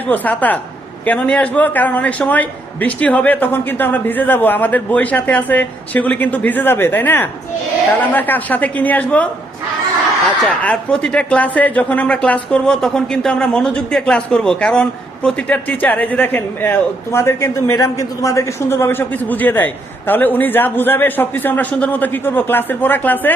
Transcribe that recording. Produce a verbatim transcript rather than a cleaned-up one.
আসবো ছাতা। কেন নিয়ে আসবো? কারণ অনেক সময় বৃষ্টি হবে, তখন কিন্তু আমরা ভিজে যাব। আমাদের বই সাথে আছে, সেগুলি কিন্তু ভিজে যাবে, তাই না? তাহলে আমরা কার সাথে কি নিয়ে আসবো? আচ্ছা, আর প্রতিটা ক্লাসে যখন আমরা ক্লাস করব, তখন কিন্তু আমরা মনোযোগ দিয়ে ক্লাস করব, কারণ প্রতিটা টিচার, এই যে দেখেন, আহ, তোমাদের কিন্তু ম্যাডাম কিন্তু তোমাদেরকে সুন্দরভাবে সবকিছু বুঝিয়ে দেয়। তাহলে উনি যা বুঝাবে সবকিছু আমরা সুন্দর মতো কি করবো? ক্লাসের পড়া ক্লাসে।